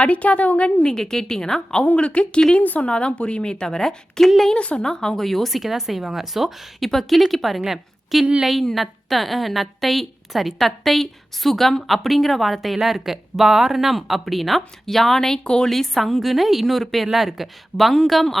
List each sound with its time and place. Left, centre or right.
0.0 s a woman's voice: left
0.9 s a woman's voice: left
2.0 s speech: left
2.6 s a woman's voice: left
2.8 s speech: left
3.8 s a woman's voice: centre
4.5 s speech: left
4.8 s a woman's voice: left
5.2 s speech: centre